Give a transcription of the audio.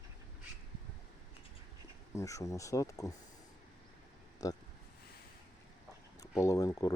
Іншу насадку. Так, половинку.